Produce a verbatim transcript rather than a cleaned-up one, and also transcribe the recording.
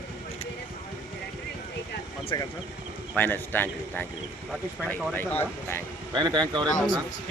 One second sir. పైన tank tank tank. పైన tank cover అవుతుందా?